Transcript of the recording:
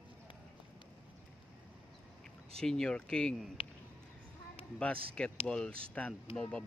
Senior King Basketball Stand Movable.